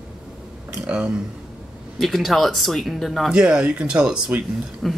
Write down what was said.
You can tell it's sweetened and not... Yeah, you can tell it's sweetened.